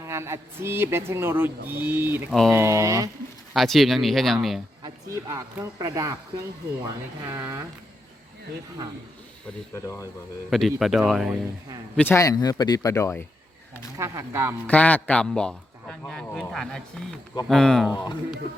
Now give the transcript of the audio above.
งานอาชีพและเทคโนโลยีนะคะ อ๋อ อาชีพหยังนี่เฮ็ดหยังนี่ อาชีพเครื่องประดับเครื่องหัวนะคะ นี่ค่ะ ประดิษฐ์ประดอยบ่เฮ้ย ประดิษฐ์ประดอย ค่ะ วิชาอย่างเฮือประดิษฐ์ประดอย คหกรรม ค่ากรรมบ่ การงานพื้นฐานอาชีพ ก็พอ เออ